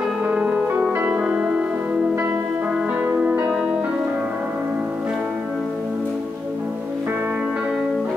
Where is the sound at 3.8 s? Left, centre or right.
Right.